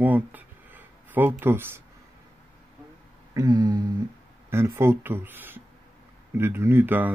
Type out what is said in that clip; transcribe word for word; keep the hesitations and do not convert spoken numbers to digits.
Want photos mm, and photos did you need?